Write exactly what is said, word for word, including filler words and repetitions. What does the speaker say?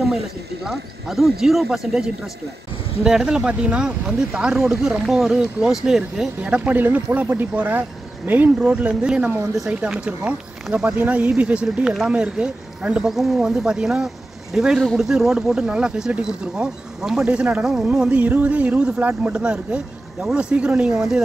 இஎம்ஐயில் செலுத்திக்கலாம், அதுவும் zero percentage இன்ட்ரெஸ்ட்டில். இந்த இடத்துல பார்த்தீங்கன்னா வந்து தார் ரோடுக்கு ரொம்ப ஒரு க்ளோஸ்லேயே இருக்குது. எடப்பாடியிலேருந்து பூலாப்பட்டி போகிற மெயின் ரோட்லேருந்து நம்ம வந்து சைட் அமைச்சிருக்கோம். இங்கே பார்த்தீங்கன்னா இபி ஃபெசிலிட்டி எல்லாமே இருக்குது. ரெண்டு பக்கமும் வந்து பார்த்தீங்கன்னா டிவைடர் கொடுத்து ரோடு போட்டு நல்லா ஃபெசிலிட்டி கொடுத்துருக்கோம். ரொம்ப டீசெண்டாக இடம். இன்னும் வந்து இருபதே இருபது ஃப்ளாட் மட்டும்தான் இருக்குது. எவ்வளோ சீக்கிரம் நீங்கள் வந்து.